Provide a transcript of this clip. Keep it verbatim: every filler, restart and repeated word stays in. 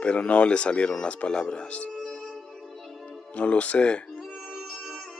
Pero no le salieron las palabras. No lo sé.